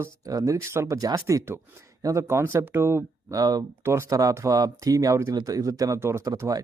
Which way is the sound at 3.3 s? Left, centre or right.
Right.